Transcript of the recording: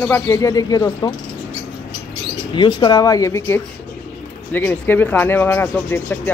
का केज है देखिए दोस्तों, यूज़ करा हुआ ये भी केज, लेकिन इसके भी खाने वगैरह सब देख सकते हैं।